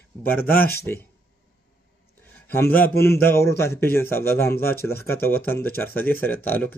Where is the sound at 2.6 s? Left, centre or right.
Left.